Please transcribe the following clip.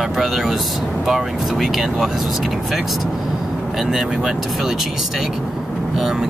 My brother was borrowing for the weekend while his was getting fixed. And then we went to Philly Cheesesteak. We